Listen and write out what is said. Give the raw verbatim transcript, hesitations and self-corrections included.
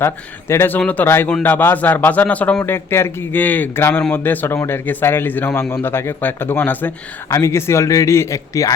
তো এটা হচ্ছে মূলত রায়গন্ডা বাজার। বাজার না, ছোটোমোটো একটি আর কি গ্রামের মধ্যে ছোটোমোটো আর কি চারিয়ালি যেরকম আঙ্গন্দা থাকে, কয়েকটা দোকান আছে। আমি গেছি অলরেডি একটি।